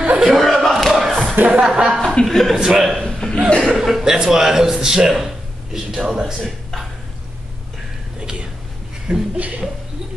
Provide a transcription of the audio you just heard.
Can we ride my horse? That's right. That's why I host the show. You should tell Alexa. Thank you.